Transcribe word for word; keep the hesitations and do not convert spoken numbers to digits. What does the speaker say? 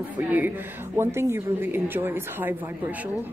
For you. One thing you really enjoy is high vibrational.